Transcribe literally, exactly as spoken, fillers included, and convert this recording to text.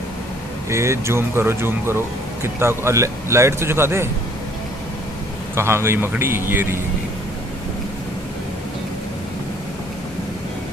ये जूम करो जूम करो, कितना लाइट तो दिखा दे। कहाँ गई मकड़ी? ये रही।